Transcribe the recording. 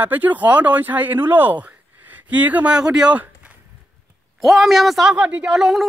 เป็นชุดของดอนชัยเอนดูโร ขี่ขึ้นมาคนเดียว ผัวเมียมาสองคนที่จะเอาลง